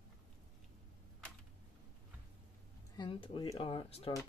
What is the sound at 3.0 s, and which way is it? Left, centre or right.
Speech, centre.